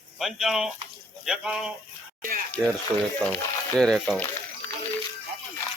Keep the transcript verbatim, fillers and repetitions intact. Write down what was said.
પંચાણું, એકાણું. તેરસો એકાણું, તેર એકાણું.